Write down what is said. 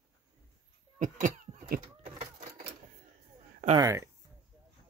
All right.